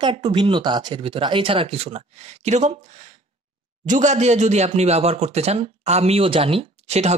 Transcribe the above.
একটু ভিন্নতা আছে এর ভিতরে, এছাড়া কিছু না। কিরকম? জুগা দিয়ে যদি আপনি ব্যবহার করতে চান, আমিও জানি, সেটা হবে।